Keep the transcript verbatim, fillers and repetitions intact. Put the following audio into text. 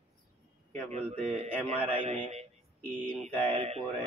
क्या बोलते M R I में कि इनका एल फोर।